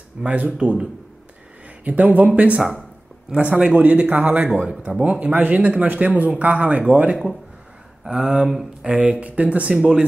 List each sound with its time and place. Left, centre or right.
0.2 s a man's voice: right
1.9 s a man's voice: right
8.0 s a man's voice: centre